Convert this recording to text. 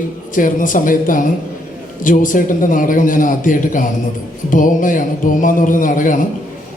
ചേർന്ന സമയത്താണ് ജോസേട്ടന്റെ നാടകം ഞാൻ ആദ്യമായിട്ട് കാണുന്നത്. ബോമയാണ്, ബോമ എന്ന് പറഞ്ഞ നാടകമാണ്.